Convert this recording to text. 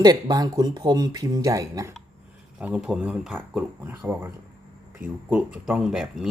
เด็จบางขุนพรหมพิมพ์ใหญ่นะ บางขุนพรหมเป็นพระกรุนะเขาบอกว่า ผิวกรุจะต้องแบบนี้